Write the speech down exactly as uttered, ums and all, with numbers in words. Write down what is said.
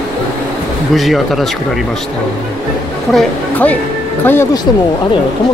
無事新しくなりました。これ解解約してもあれやろ、友。